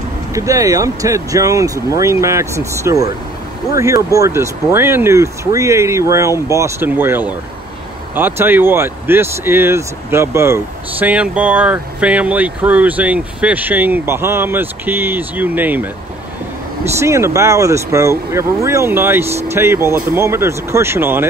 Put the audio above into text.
Good day, I'm Ted Jones with MarineMax and Stewart. We're here aboard this brand new 380 Realm Boston Whaler. I'll tell you what, this is the boat. Sandbar, family cruising, fishing, Bahamas, Keys, you name it. You see in the bow of this boat, we have a real nice table. At the moment there's a cushion on it.